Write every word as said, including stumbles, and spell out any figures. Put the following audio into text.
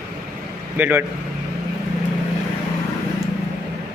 Belt.